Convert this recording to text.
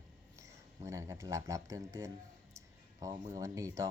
มื้อนั้นก็หลับๆ ตื่นๆ พอมื้อวันนี้ต่อ